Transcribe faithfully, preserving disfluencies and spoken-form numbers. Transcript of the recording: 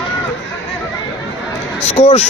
Score.